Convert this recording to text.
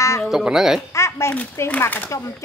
ទុកប៉ុណ្ណឹងហី? អាបេះម្ទេសមកកញ្ចុំ។